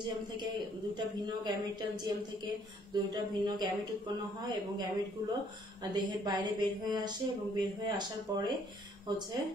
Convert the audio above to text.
থেকে দুইটা ভিন্ন গ্যামেটানজিয়াম থেকে দুইটা ভিন্ন গ্যামেট উৎপন্ন হয় এবং গ্যামেটগুলো দেহের বাইরে বের হয়ে আসে এবং বের হয়ে আসার পরে হচ্ছে।